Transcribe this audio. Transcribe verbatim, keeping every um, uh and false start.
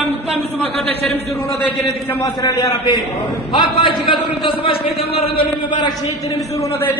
Müslüman Müslüman kardeşlerimizin ruhuna da hediye ettikçe muhasebe ya Rabbi. Hak ve hakikat uğrunda savaş meydanlarında ölüm mübarek şehitlerimizin ruhuna da.